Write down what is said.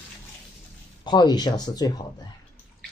泡一下是最好的。